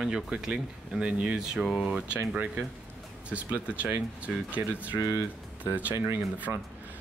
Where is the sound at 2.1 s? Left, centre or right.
Right.